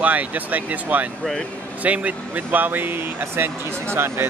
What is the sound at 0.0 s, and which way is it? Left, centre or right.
Speech, right.